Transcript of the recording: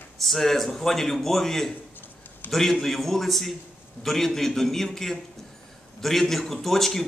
Це виховання любові до рідної вулиці, до рідної домівки, до рідних куточків.